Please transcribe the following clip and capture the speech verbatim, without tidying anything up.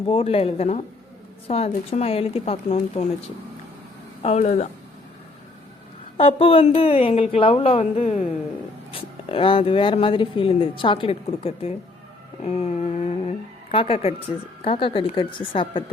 போர்டில் எழுதுனான். ஸோ அது சும்மா எழுதி பார்க்கணுன்னு தோணுச்சு, அவ்வளோதான். அப்போ வந்து எங்களுக்கு லவ்வில் வந்து அது வேறு மாதிரி ஃபீல் இருந்தது. சாக்லேட் கொடுக்கறது, காக்கா கடிச்சு காக்கா கடி கடிச்சு சாப்பிட்றது.